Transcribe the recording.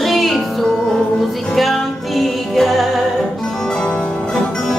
Risos e cantigas.